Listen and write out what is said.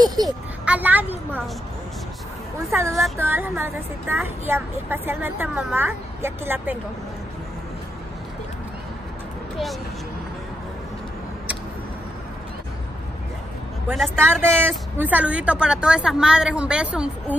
I love you, Mom. Un saludo a todas las madrecitas y especialmente a mamá, y aquí la tengo. Buenas tardes, un saludito para todas esas madres, un beso, un